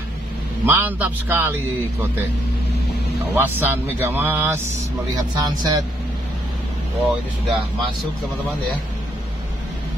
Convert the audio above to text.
Mantap sekali kote. Kawasan Megamas melihat sunset. Wow, ini sudah masuk teman-teman ya.